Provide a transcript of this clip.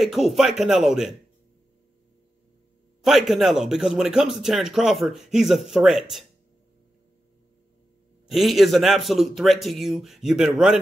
Cool. Fight Canelo then. Fight Canelo, because when it comes to Terence Crawford, he's a threat. He is an absolute threat to you. You've been running.